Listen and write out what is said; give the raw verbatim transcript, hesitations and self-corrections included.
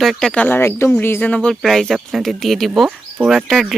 একটা কালার, একদম reasonable price আপনাদের দিয়ে দিব। পুরাটা।